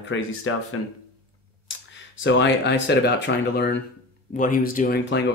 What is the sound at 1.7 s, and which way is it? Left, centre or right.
Speech, left.